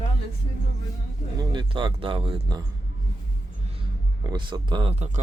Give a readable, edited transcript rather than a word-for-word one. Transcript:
Не сильно видно. Ну, не так, да, видно. Висота така.